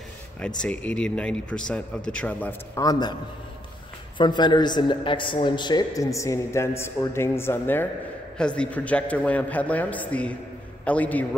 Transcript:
I'd say 80 and 90% of the tread left on them. Front fender is in excellent shape. Didn't see any dents or dings on there. Has the projector lamp headlamps, the LED.